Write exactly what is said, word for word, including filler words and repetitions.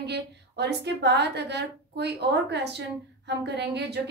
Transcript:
और इसके बाद अगर कोई और क्वेश्चन हम करेंगे जो कि।